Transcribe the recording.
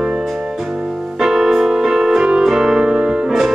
(no speech)